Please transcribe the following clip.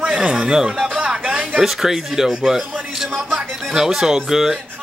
I don't know. It's crazy though, but no, it's all good.